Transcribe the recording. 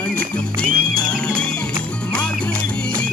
மாணிக்கம் பிறந்தாரே. மார்கழி.